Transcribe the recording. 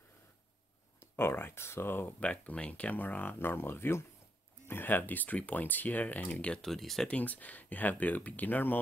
Alright, so back to main camera, normal view. You have these 3 points here and you get to the settings. You have the beginner mode.